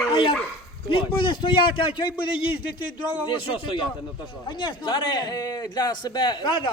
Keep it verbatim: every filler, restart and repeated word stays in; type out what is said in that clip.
А як? Він буде стояти, а той буде їздити, дрова Не що возити. То. стояти, ну то що. А ні, Зараз е, для себе Рада.